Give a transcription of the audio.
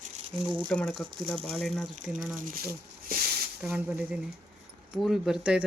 ಹೆಂಗೂ ಊಟ ಮಾಡೋಕ್ಕಾಗ್ತಿಲ್ಲ, ಬಾಳೆಹಣ್ಣಾದ್ರೂ ತಿನ್ನೋಣ ಅಂದ್ಬಿಟ್ಟು ತಗೊಂಡು ಬಂದಿದ್ದೀನಿ. ಪೂರ್ವಿ ಬರ್ತಾಯಿದ್ದಾಳೆ.